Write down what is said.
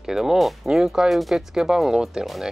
けども、入会受付番号っていうのはね、